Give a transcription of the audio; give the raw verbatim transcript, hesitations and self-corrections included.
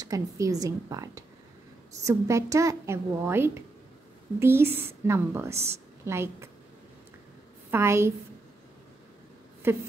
Confusing part. So better avoid these numbers like five,